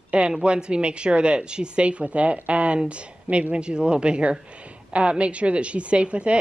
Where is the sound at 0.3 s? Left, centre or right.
Right.